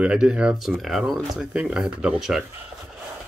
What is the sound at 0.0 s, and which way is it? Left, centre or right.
Speech, centre.